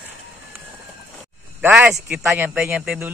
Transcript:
Guys, kita nyantai-nyantai dulu.